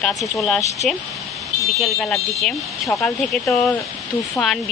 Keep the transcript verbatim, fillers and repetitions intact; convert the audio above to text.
কাছে চলে আসছে বিকেলবেলার দিকে। সকাল থেকে তো তুফান।